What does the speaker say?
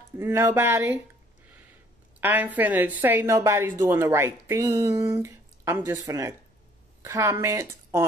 Nobody. I ain't finna say nobody's doing the right thing. I'm just finna comment on.